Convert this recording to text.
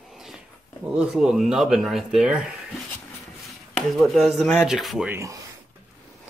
Well, this little nubbin right there is what does the magic for you.